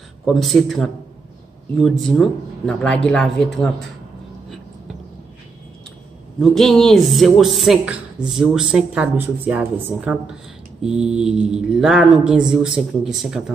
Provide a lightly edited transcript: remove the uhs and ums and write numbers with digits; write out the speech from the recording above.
Kòm se 30 yo di nou, n ap lage l avè 30. Nou genyen 05, 05 ta dwe soti avè 50. E la nou gen 05, nou gen 50.